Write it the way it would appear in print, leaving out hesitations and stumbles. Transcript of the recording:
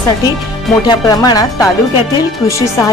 साठी मोठ्या प्रमाणात तालुक्यातील कृषी सहाय्यक.